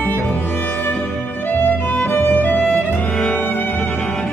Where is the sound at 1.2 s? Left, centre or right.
Left.